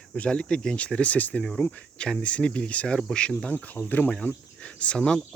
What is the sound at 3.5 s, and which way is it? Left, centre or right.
Speech, left.